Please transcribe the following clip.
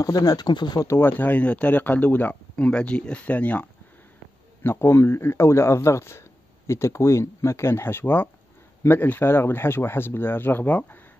نقدر نعطيكم في الفوتوات هاي الطريقة الأولى ومن بعد الثانية. نقوم الأولى الضغط لتكوين مكان حشوة، ملء الفراغ بالحشوة حسب الرغبة.